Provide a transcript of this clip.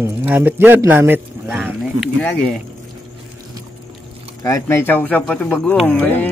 Namit yun, namit. Lami. Hindi lagi. Kahit may sausaw pa ito bagoong. Eh.